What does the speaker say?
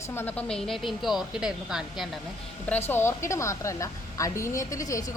വന്നപ്പോൾ മെയിനായിട്ട് എനിക്ക് ഓർക്കിഡായിരുന്നു കാണിക്കാണ്ടായിരുന്നത്. ഇപ്രാവശ്യം ഓർക്കിഡ് മാത്രമല്ല, അഡീനിയത്തിൽ ചേച്ചി.